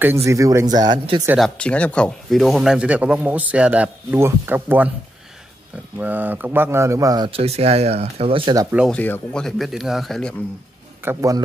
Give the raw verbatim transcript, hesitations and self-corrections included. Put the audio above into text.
Kênh review đánh giá những chiếc xe đạp chính hãng nhập khẩu. Video hôm nay em giới thiệu các bác mẫu xe đạp đua carbon. Và các bác nếu mà chơi xe theo dõi xe đạp lâu thì cũng có thể biết đến khái niệm carbon.